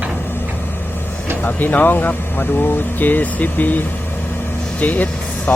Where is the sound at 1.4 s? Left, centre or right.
Left.